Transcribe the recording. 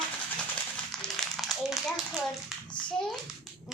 এইটা হচ্ছে।